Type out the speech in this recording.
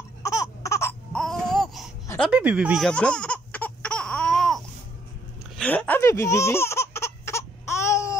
Abi, bibi, gab, gab. Abi, bibi, bibi.